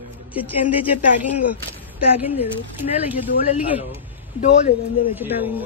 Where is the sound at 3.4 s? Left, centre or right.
Left.